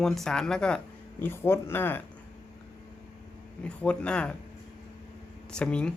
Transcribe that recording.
วลสารแล้วก็มีโค้ดหน้า สมิง